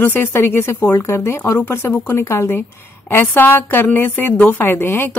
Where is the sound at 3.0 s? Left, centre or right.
Left.